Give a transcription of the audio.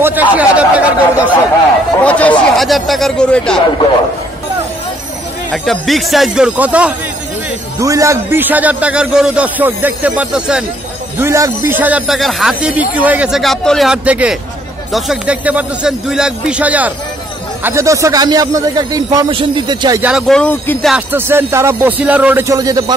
85,000 টাকার গরু দর্শক, 85,000 টাকার গরু। এটা একটা বিগ সাইজ গরু। কত? 2,20,000 টাকার গরু দর্শক দেখতে পারতেছেন। 2,20,000 টাকার হাতি বিক্রি হয়ে গেছে গাবতলী হাট থেকে। দর্শক দেখতে পারতেছেন 2,20,000। আচ্ছা দর্শক, আমি আপনাদেরকে একটা ইনফরমেশন দিতে চাই, যারা গরু কিনতে আসতেছেন তারা বসিলা রোডে চলে যেতে পারেন।